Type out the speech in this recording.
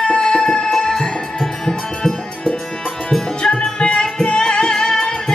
जन्मेंगे।